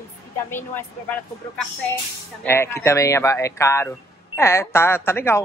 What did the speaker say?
Que também não é super barato, comprou café. Também é, que também é caro. É, tá legal.